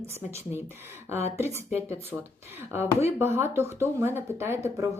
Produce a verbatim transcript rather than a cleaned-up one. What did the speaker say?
Смачний. тридцять п'ять п'ятсот. Ви багато хто в мене питаєте про